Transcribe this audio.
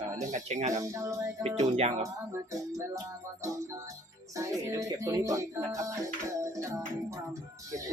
เรื่องการใช้งานครับไปจูนยางครับ โอเคเดี๋ยวเก็บตัวนี้ก่อนนะครับ